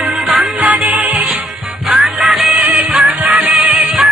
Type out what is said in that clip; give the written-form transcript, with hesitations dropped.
Bangladesh, Bangladesh, Bangladesh.